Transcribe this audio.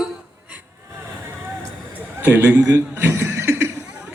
Telugu.